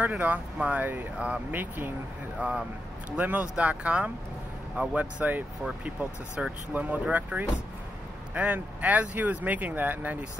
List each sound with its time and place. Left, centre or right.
0.0 s speech: right
3.2 s speech: right